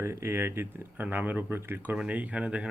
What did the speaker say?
এই আইডি নামের উপরে ক্লিক করবেন। এইখানে দেখেন।